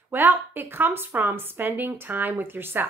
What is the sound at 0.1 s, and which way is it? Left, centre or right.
A woman's voice, right.